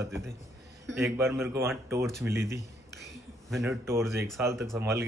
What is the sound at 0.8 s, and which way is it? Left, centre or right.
A man's voice, centre.